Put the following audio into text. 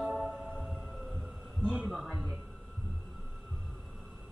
Yeni Mahalle.